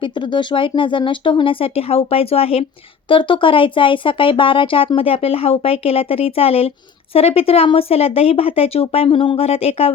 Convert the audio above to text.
पितृदोष, वाईट नजर नष्ट होण्यासाठी हा उपाय जो आहे तर तो करायचा आहे. सकाळी 12च्या आतमध्ये आपल्याला हा उपाय केला तरी चालेल. सर्वपितृ अमावस्येला दही भाताचे उपाय म्हणून घरात एका